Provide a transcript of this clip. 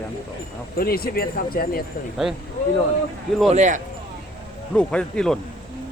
120,000เอา ตัวนี้11ครับ101,000ตัวนี้ ไป พี่โลน ที่โลน ตัวแรก ลูกไผที่หล่น